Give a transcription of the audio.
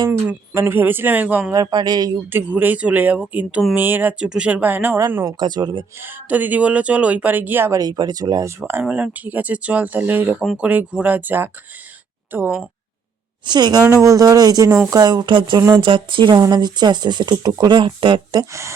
মানে ভেবেছিলাম এই গঙ্গার পাড়ে এই অবধি ঘুরেই চলে যাব, কিন্তু মেয়ের আর চুটুসের বায়না, ওরা নৌকা চড়বে। তো দিদি বললো চল ওই পারে গিয়ে আবার এই পারে চলে আসবো। আমি বললাম ঠিক আছে চল তাহলে এরকম করে ঘোরা যাক। তো সেই কারণে বলতে পারো এই যে নৌকায় ওঠার জন্য যাচ্ছি, রওনা দিচ্ছি আস্তে আস্তে টুকটুক করে হাঁটতে হাঁটতে।